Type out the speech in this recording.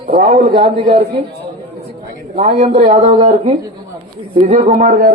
రాహుల్ గాంధీ గారికి, నాగేంద్ర యాదవ్ గారికి, విజయ్ కుమార్ గారికి.